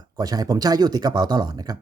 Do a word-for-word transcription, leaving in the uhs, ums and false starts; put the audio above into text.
ก็ใช้ผมใช้อยู่ติดกระเป๋าตลอดนะครับ